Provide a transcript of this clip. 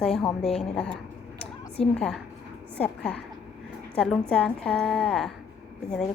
ส่หอมแดงนี่แหละค่ะ ซิมค่ะแซ่บค่ะ จัดลงจานค่ะ เป็นยังไง